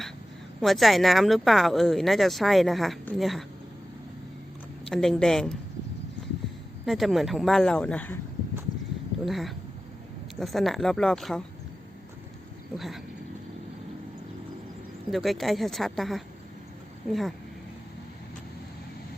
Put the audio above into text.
หัวจ่ายน้ำหรือเปล่าเอ่ยน่าจะใช่นะคะเนี่ยค่ะ อันแดงๆ น่าจะเหมือนของบ้านเรานะคะ ดูนะคะ ลักษณะรอบๆเขา ดูค่ะ ดูใกล้ๆชัดๆนะคะ นี่ค่ะ